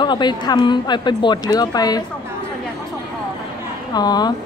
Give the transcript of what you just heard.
เอาไปทำเอาไปบดหรือเอาไป ส่วนใหญ่เขาส่งออก อ๋อ